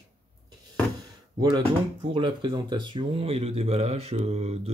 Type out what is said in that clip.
Voilà donc pour la présentation et le déballage de